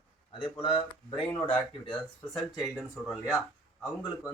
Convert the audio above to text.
அதே போல் பிரெயினோட ஆக்டிவிட்டி, அதாவது ஸ்பெஷல் சைல்டுன்னு சொல்கிறோம் இல்லையா, அவங்களுக்கு.